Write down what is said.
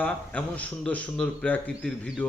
এমন সুন্দর সুন্দর প্রাকৃতিক ভিডিও।